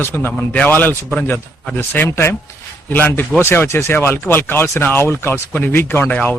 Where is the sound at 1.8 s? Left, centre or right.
Left.